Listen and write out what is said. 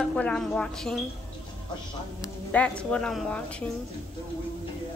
What I'm watching. That's what I'm watching.